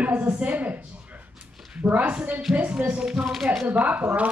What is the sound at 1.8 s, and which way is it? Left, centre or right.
Speech, right.